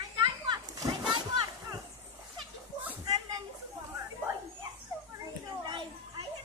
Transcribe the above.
I dive what? I dive what? Catch the fork and then the Superman.